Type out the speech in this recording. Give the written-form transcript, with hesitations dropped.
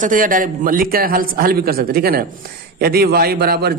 सकते हैं या डायरेक्ट लिख कर हल भी कर सकते हैं, ठीक है ना। यदि y बराबर।